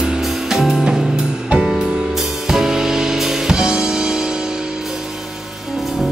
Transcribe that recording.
(no speech)